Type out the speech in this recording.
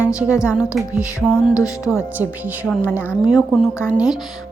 আংশিকা জানো তো ভীষণ দুষ্ট হচ্ছে, ভীষণ, মানে আমিও কোনো কানের।